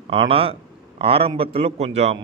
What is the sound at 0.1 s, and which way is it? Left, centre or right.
A man's voice, right.